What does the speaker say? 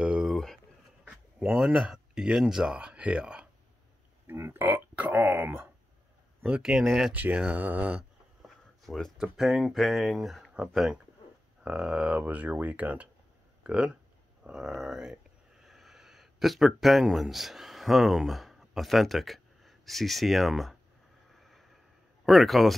One Yinzer here. Dot com. Looking at ya with the ping ping. A ping. How was your weekend? Good? All right. Pittsburgh Penguins, home, authentic, CCM. We're going to call this